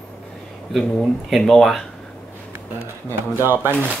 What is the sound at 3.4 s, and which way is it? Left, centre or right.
Speech, right.